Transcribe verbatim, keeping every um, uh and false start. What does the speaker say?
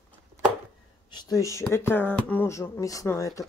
Что еще? Это мужу мясное. Это.